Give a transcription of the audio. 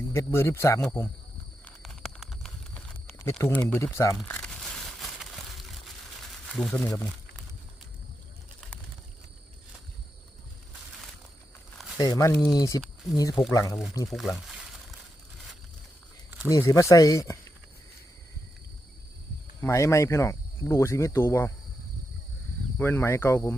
เบ็ดเบอร์13ครับผม เบ็ดทุงนี่เบอร์13ดูสักหนึ่งครับนี่ แต่มัน20 26หลังครับผม26หลัง นี่สิมาใส่ ไหมไหมพี่น้องดูสิมีตัวบ่ เป็นไหมเก่าผม